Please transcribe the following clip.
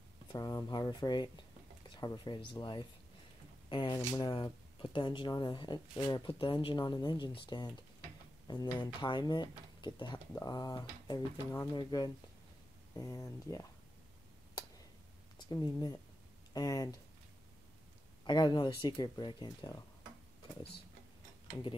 From Harbor Freight, because Harbor Freight is life. And I'm gonna put the engine on an engine stand, and then time it, get the everything on there good, and yeah, it's gonna be mint. And I got another secret, but I can't tell because I'm getting.